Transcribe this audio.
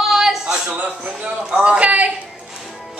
Out your left window. All right. Okay.